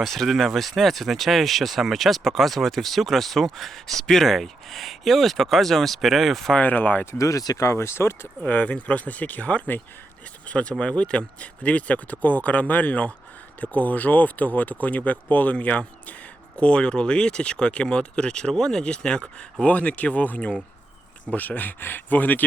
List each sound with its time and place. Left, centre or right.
0.3 s speech: centre
6.6 s speech: left
7.2 s speech: left
8.4 s speech: left